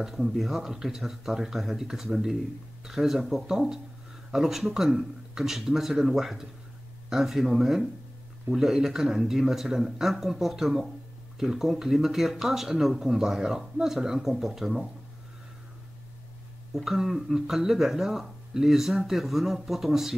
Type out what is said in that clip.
نساعدكم بها، لقيت هذه الطريقة هذه كتبان لي très importante. Alors شنو كنشد مثلا واحد un phénomène، ولا الا كان عندي مثلا un comportement quelconque اللي ما كيرقاش انه يكون ظاهره، مثلا un comportement، وكنقلب على les intervenants potentiels.